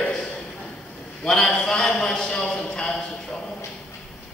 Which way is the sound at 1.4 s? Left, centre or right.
Centre.